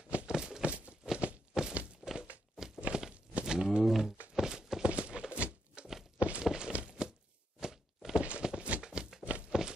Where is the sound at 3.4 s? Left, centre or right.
Centre.